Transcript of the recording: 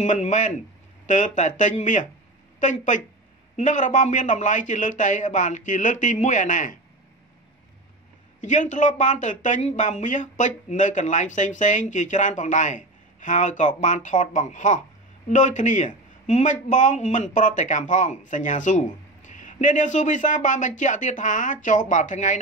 មិនមែនទៅតែទិញមាសទិញពេជ្រនិងរបស់មានតម្លៃជាលើកតែបានជាលើកទី1ឯណាយើងធ្លាប់បានទៅទិញបាមាសពេជ្រនៅកន្លែងផ្សេងផ្សេងជាច្រើនផងដែរហើយក៏បានថតបង្ហោះដូចគ្នាមិនបងមិនប្រតិកម្មផងសញ្ញាស៊ូអ្នកនាងស៊ូវីសាបានបញ្ជាក់ទៀតថាចុះបើថ្ងៃ។